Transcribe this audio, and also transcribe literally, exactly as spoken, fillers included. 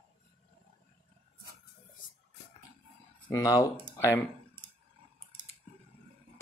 Now I am